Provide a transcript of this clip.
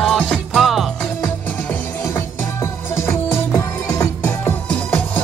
싶어.